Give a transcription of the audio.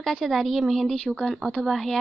কাছে দাঁড়িয়ে মেহেন্দি শুকান অথবা হেয়ার।